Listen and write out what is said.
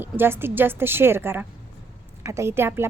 जास्तीत जास्त शेअर करा. आता इथे आपला.